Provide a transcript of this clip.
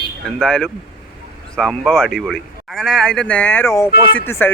എന്തായാലും സംഭവം അടിപൊളി. അങ്ങനെ അതിന്റെ നേരെ ഓപ്പോസിറ്റ്.